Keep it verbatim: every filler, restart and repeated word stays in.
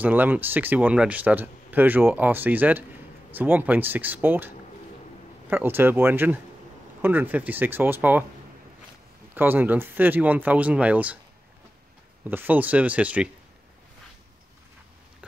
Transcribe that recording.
eleven sixty-one registered Peugeot R C Z. It's a one point six Sport, petrol turbo engine, hundred fifty-six horsepower. Car's only done thirty-one thousand miles with a full service history.